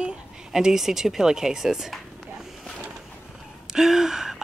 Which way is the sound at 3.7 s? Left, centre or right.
Centre.